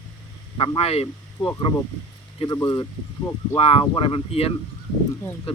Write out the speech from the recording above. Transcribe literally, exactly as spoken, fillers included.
ทำให้พวกระบบจุดระเบิด พวกวาล์วพวกอะไรมันเพี้ยน อืม